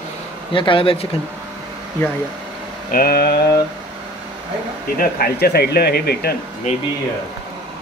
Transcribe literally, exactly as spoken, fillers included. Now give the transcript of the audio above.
या काळ्या बॅगच्या खाली या या. अं, तिथं खालच्या साईडला हे भेटन मे बी.